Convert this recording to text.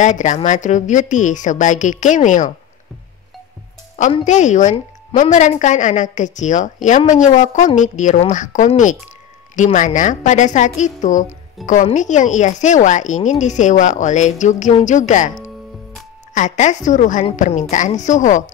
Drama True Beauty sebagai cameo. Om Taeyun memerankan anak kecil yang menyewa komik di rumah komik, di mana pada saat itu komik yang ia sewa ingin disewa oleh Jugyung juga. Atas suruhan permintaan Suho.